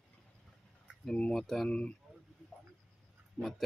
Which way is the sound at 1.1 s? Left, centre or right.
Left.